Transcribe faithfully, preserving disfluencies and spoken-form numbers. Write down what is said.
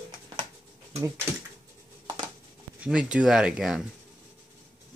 Let me, let me do that again.